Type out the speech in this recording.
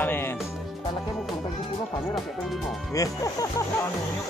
Nih. Peleke mubeng ping 10, bane lagi ping 5.